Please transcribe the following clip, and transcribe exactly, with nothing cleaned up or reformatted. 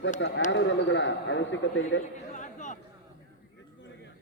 ಇಪ್ಪತ್ತ ಆರು ರನ್ಗಳ ಅವಶ್ಯಕತೆ ಇದೆ.